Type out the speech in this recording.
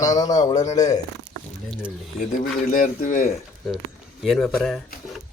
ನಾನು ಒಳ್ಳೆನಳ್ಳಿ. ಎದ್ದು ಬಿದ್ರೆ ಇಲ್ಲೇ ಇರ್ತೀವಿ. ಏನು ವ್ಯಾಪಾರ?